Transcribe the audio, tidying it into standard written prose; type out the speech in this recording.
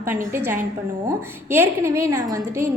பண்ணிவிட்டு ஜாயின் பண்ணுவோம். ஏற்கனவே நான் வந்துட்டு.